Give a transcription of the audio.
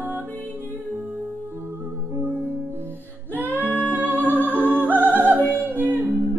Loving you, loving you.